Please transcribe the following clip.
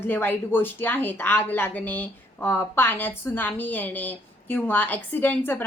वाईट गोष्टी आहेत, आग लागणे, पाण्यात सुनामी येणे किंवा ॲक्सिडेंटचं.